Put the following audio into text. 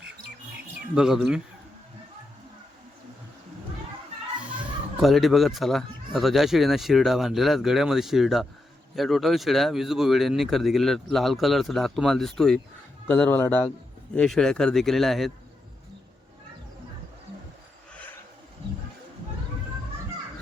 बघा तुम्ही क्वालिटी बघत चला. आता ज्या शेळींना शिरडा बांधलेला आहे गळ्यामध्ये शिरडा, या टोटल शेळ्या विजूभाऊ वेडे यांनी खरेदी केलेल्या आहेत. लाल कलरचा डाग तुम्हाला दिसतोय, कलरवाला डाग, या शेळ्या खरेदी केलेल्या आहेत.